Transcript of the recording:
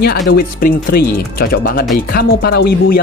Ada Witch Spring 3, cocok banget bagi kamu para wibu yang